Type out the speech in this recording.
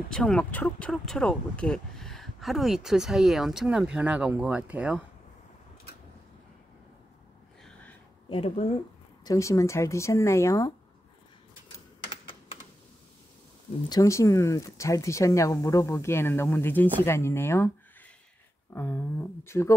엄청 막 초록초록초록 이렇게 하루 이틀 사이에 엄청난 변화가 온 것 같아요. 여러분 점심은 잘 드셨나요? 점심 잘 드셨냐고 물어보기에는 너무 늦은 시간이네요. 즐거운.